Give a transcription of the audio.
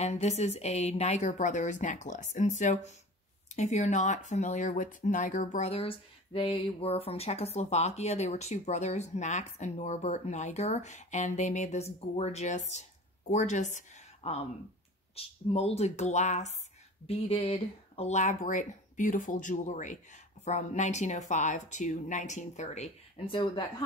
And this is a Neiger Brothers necklace. And so if you're not familiar with Neiger Brothers, they were from Czechoslovakia. They were two brothers, Max and Norbert Neiger, and they made this gorgeous, gorgeous molded glass, beaded, elaborate, beautiful jewelry from 1905 to 1930. And so that